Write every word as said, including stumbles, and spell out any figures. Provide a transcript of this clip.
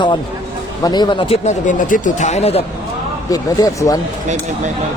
ร วันนี้วันอาทิตย์น่าจะเป็นอาทิตย์สุดท้ายน่าจะ ปิดประเทศสวน ไม่ไม่ไม่ไม่